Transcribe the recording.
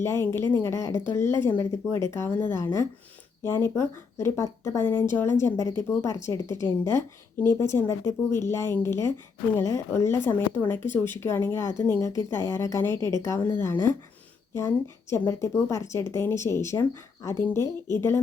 ഇല്ല എങ്കിൽ നിങ്ങളുടെ അടുത്തുള്ള ചെമ്പരത്തിപ്പൂ എടുക്കാവുന്നതാണ്. ഞാനിപ്പോൾ ഒരു 10-15ഓളം ചെമ്പരത്തിപ്പൂ പറിച്ചെടുത്തിട്ടുണ്ട്. ഇനിയിപ്പോൾ ചെമ്പരത്തിപ്പൂവില്ല എങ്കിൽ നിങ്ങൾ ഉള്ള സമയത്ത് ഉണക്കി സൂക്ഷിക്കുകയാണെങ്കിൽ അത് നിങ്ങൾക്ക് തയ്യാറാക്കാനായിട്ട് എടുക്കാവുന്നതാണ്. ഞാൻ ചെമ്പരത്തിപ്പൂ പറിച്ചെടുത്തതിന് ശേഷം അതിന്റെ ഇതൾ